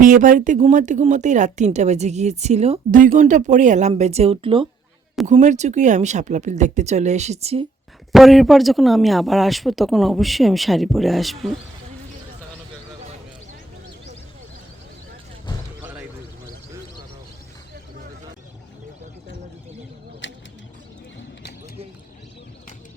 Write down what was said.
বিয়ে বাড়িতে ঘুমাতে ঘুমাতে রাত 3টা বেজে গিয়েছিল। 2 ঘন্টা পরে অ্যালার্ম বেজে উঠলো। ঘুমের চোখেই আমি শাপলা বিল দেখতে চলে এসেছি। পরের বার যখন আমি আবার আসবো তখন অবশ্যই আমি শাড়ি পরে আসবো।